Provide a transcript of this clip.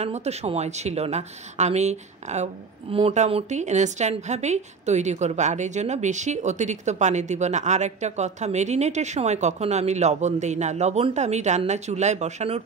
মতো সময় ছিল না। আমি মোটামুটি ইনস্ট্যান্টভাবেই তৈরি করবো, আর এই জন্য বেশি অতিরিক্ত পানি দিব না। আর একটা কথা, মেরিনেটের সময় কখনো আমি লবণ দিই না। লবণটা আমি রান্না চুলায় বসানোর